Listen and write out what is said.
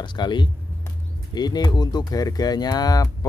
Sekali. Ini untuk harganya.